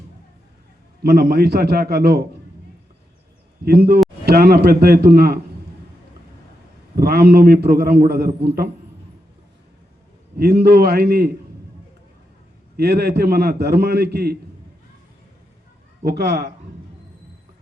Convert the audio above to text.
మన మహిషా శాఖలో హిందూ చాలా పెద్ద ఎత్తున రామనవమి ప్రోగ్రాం కూడా జరుపుకుంటాం. హిందూ వాహిని ఏదైతే మన ధర్మానికి ఒక